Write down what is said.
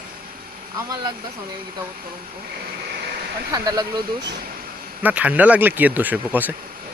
আমার লাগতাছে অনেক গীতা করতে। ঠান্ডা লাগলো দোষ। না, ঠান্ডা লাগলে কি এর দোষ হইব কসে?